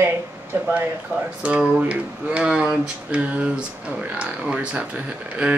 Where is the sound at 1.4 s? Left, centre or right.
Right.